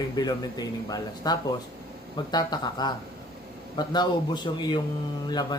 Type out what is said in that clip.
Below maintaining balance. Tapos, magtataka ka. Ba't naubos yung iyong laman?